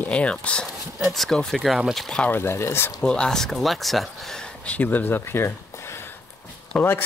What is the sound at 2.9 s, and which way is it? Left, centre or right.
Speech, centre.